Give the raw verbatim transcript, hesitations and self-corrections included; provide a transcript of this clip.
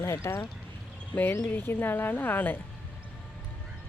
കേട്ടാ. മേളിലിരിക്കുന്ന ആളാണ് ആണ്.